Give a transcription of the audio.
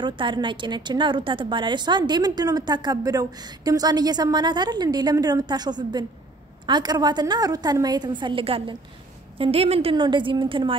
ሩታ አድናቂ ነች እና ሩታ ትባላለች። እሷ እንዴ ምንድን ነው የምታካብደው? ድምጿን እየሰማናት አይደል እንዴ? ለምንድን ነው የምታሾፍብን? አቅርባትና ሩታን ማየት እንፈልጋለን። እንዴ ምንድን ነው እንደዚህ ምንትን?